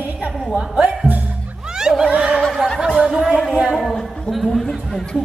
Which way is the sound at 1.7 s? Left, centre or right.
Centre.